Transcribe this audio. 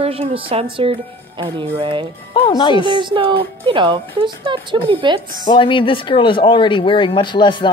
Version is censored anyway. Oh, nice. So there's no, you know, there's not too many bits. Well, I mean, this girl is already wearing much less than